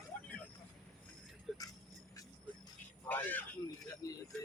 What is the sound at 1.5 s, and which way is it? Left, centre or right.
Jingle bell, centre.